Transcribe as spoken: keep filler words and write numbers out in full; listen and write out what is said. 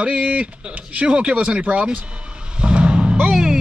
She won't give us any problems. Boom!